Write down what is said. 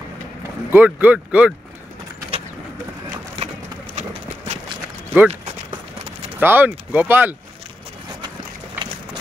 Good good good good. Down Gopal.